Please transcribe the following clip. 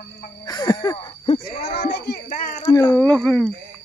Suarane iki Ngeluh.